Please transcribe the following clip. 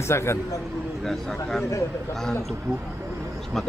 Dirasakan. Dirasakan tahan tubuh semakin.